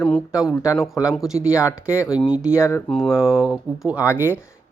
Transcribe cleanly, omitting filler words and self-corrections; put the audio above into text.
মুখটা উল্টানো খোলামকুচি দিয়ে আটকে ওই মিডিয়ার আগে।